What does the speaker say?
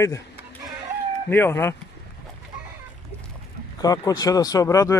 Ajde. Nije ona. Kako će da se obraduje.